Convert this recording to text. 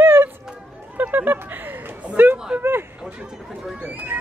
Superman. I want you to take a picture right there.